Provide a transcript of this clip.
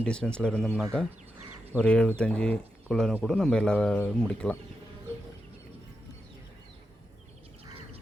டிஸ்டன்ஸில் இருந்தோம்னாக்கா ஒரு 75க்குள்ளே கூட நம்ம எல்லா முடிக்கலாம்.